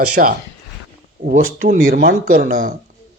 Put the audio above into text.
अशा वस्तू निर्माण करणं.